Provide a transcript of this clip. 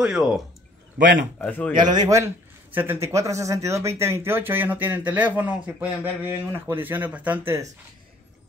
Suyo. Bueno, ya lo dijo él. 74 62 20 28. Ellos no tienen teléfono. Si pueden ver, viven en unas condiciones bastante.